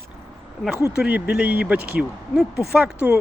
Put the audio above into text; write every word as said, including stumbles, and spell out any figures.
На хуторі біля її батьків. Ну, по факту.